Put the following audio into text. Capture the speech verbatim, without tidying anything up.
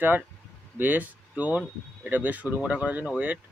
Base, tone, এটা বেশ সরু মোটা করার জন্য ওয়েট।